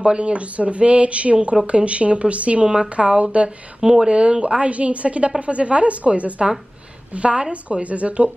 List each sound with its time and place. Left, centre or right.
0.0 s a woman's voice: right
3.8 s a woman's voice: centre; by 8.3 s right